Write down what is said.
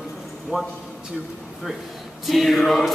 1, 2, 3. Tiro.